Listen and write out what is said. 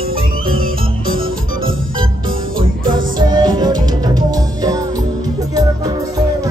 Oiga, señorita cumbia, yo quiero conocer.